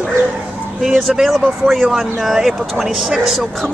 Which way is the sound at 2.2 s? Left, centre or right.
Centre.